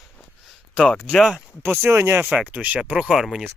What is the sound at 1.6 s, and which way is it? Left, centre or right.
Speech, right.